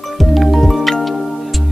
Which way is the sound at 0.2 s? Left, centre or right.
Centre.